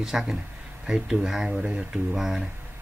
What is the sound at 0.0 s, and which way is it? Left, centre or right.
Speech, centre.